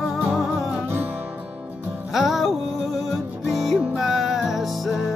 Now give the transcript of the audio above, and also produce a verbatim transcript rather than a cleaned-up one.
I would be myself.